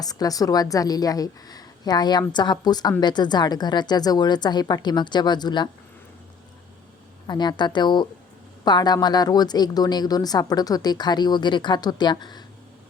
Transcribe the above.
टास्कला सुरुवात झालेली आहे. हे आहे आमचं हापूस आंब्याचं झाड, घराच्या जवळच आहे पाठीमागच्या बाजूला. आणि आता तो पाड आम्हाला रोज एक दोन एक दोन सापडत होते, खारी वगैरे खात होत्या.